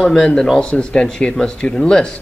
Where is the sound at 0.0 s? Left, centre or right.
Centre.